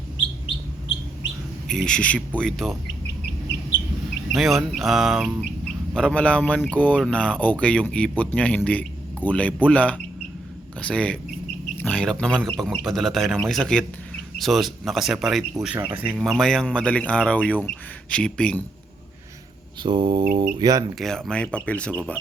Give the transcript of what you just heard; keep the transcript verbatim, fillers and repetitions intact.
I-ship po ito. Ngayon, um, para malaman ko na okay yung ipot niya, hindi kulay pula, kasi mahirap naman kapag magpadala tayo ng may sakit. So, nakaseparate po siya kasi mamayang madaling araw yung shipping. So, yan, kaya may papel sa baba.